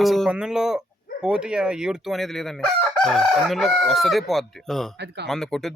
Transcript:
అసలు పందెంలో పోతే ఏడుతూ అనేది లేదండి. పందెంలో వస్తదే పోద్ది. మంద కొట్టు.